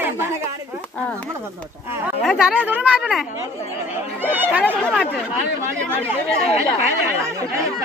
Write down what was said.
തലേ തുണി മാറ്റണേ, തലേ തുണി മാറ്റ്.